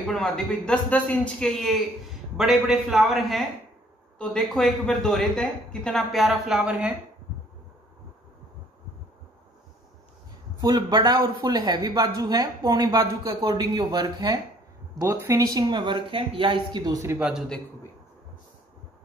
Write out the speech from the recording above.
बनवा दी भाई। 10-10 इंच के ये बड़े बड़े फ्लावर हैं। तो देखो एक बार दोहरे थे कितना प्यारा फ्लावर है, फुल बड़ा और फुल हैवी बाजू है, पौनी बाजू के अकॉर्डिंग ये वर्क है, बहुत फिनिशिंग में वर्क है। या इसकी दूसरी बाजू देखो भी।